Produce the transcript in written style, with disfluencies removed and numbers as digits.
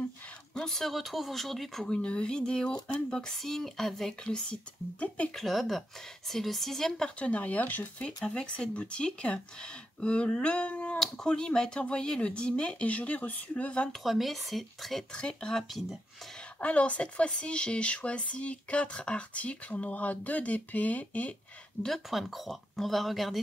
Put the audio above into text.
On se retrouve aujourd'hui pour une vidéo unboxing avec le site DP Club. C'est le sixième partenariat que je fais avec cette boutique. Le colis m'a été envoyé le 10 mai et je l'ai reçu le 23 mai. C'est très très rapide. Alors cette fois-ci, j'ai choisi 4 articles. On aura 2 DP et 2 points de croix. On va regarder.